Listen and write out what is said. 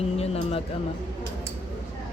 Nyo na mag-ama.